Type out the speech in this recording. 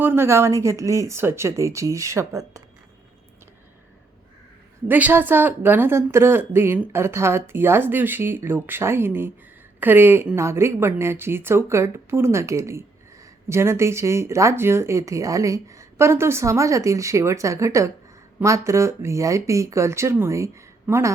पूर्ण गावाने घेतली स्वच्छतेची शपथ. देशाचा गणतंत्र दिन अर्थात याच दिवशी लोकशाहीने खरे नागरिक बनण्याची चौकट पूर्ण केली. जनतेचे राज्य येथे आले, परंतु समाजातील शेवटचा घटक मात्र VIP कल्चरमुळे म्हणा.